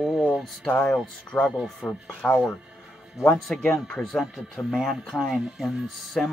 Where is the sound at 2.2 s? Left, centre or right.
Centre.